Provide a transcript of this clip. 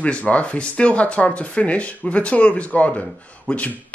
His life, he still had time to finish with a tour of his garden, which